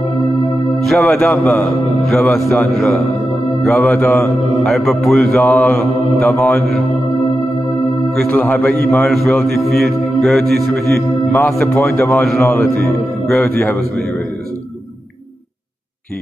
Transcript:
Javadamba, Javastanja, Gravata, Hyperpulsar, Damanj, Crystal Hyper E minus Relative Field, Gravity Symmetry, Master Point Dimensionality, Gravity Hypersymmetry Radius.